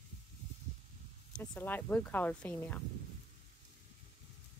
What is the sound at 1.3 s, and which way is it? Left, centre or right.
Speech, centre.